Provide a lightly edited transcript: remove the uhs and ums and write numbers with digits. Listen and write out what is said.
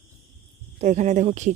তো এখানে দেখো।